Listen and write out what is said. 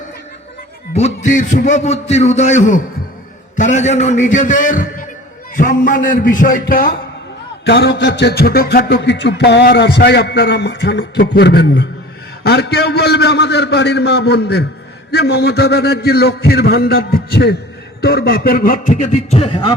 বুদ্ধির শুভ বুদ্ধির উদয় হোক, তারা যেন নিজেদের সম্মানের বিষয়টা কারো কাছে ছোটখাটো কিছু পাওয়ার আশায় আপনারা মাথা নত করবেন না। আর কেউ বলবে আমাদের বাড়ির মা বোনদের যে মমতা ব্যানার্জি লক্ষ্মীর ভান্ডার দিচ্ছে, তোর বাপের ঘর থেকে দিচ্ছে।